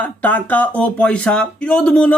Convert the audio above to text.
টাকা ও পয়সা। বিরোধমূলক।